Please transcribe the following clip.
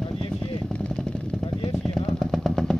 Kadiyefi. Kadiyefi ha.